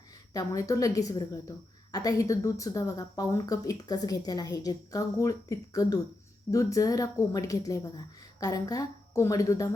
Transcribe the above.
त्यामुळे तो लगेच विरघळतो. आता इथं दूधसुद्धा बघा 0.75 कप इतकंच घेतलेलं आहे. जितका गूळ तितकं दूध. दूध जरा कोमट घेतलं आहे बघा, कारण का कोमट दुधामध्ये.